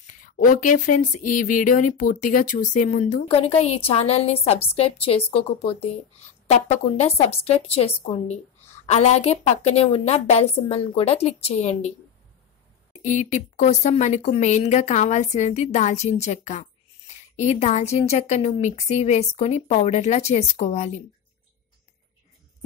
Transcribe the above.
Okay friends, ఈ వీడియోని పూర్తిగా చూసే ముందు కనుక ఈ ఛానల్ని సబ్స్క్రైబ్ చేసుకోకపోతే తప్పకుండా సబ్స్క్రైబ్ చేసుకోండి. అలాగే పక్కనే ఉన్న బెల్ సింబల్ని కూడా క్లిక్ చేయండి. ఈ టిప్ కోసం మనకు మెయిన్గా కావాల్సినది దాల్చిన చెక్క. ఈ దాల్చిన చెక్కను మిక్సీ వేసుకొని పౌడర్లా చేసుకోవాలి.